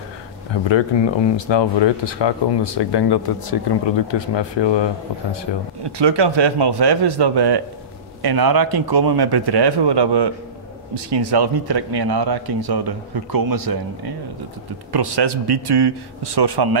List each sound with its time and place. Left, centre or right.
0.7 s speech: left
5.9 s speech: right